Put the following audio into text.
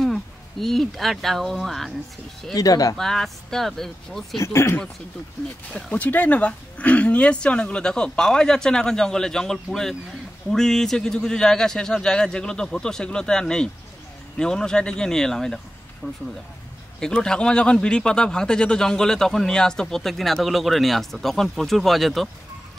ই ডাটাও আনছি, সে কি ডাঁটা? বাঁচতে হবে, কচি ডুক কচি ডুক নিতে হবে। কচিটাই নেবা, নিয়ে এসছে অনেকগুলো। দেখো পাওয়াই যাচ্ছে না এখন জঙ্গলে, জঙ্গল পুড়ে পুড়িয়ে দিয়েছে কিছু কিছু জায়গা, সেসব জায়গা যেগুলো তো হতো সেগুলো তো আর নেই, নিয়ে অন্য সাইডে গিয়ে নিয়ে এলাম। এই দেখো সরু সরু দেখো, এগুলো ঠাকুমা যখন বিড়ি পাতা ভাঙতে যেত জঙ্গলে তখন নিয়ে আসতো, প্রত্যেকদিন এতগুলো করে নিয়ে আসতো, তখন প্রচুর পাওয়া যেত।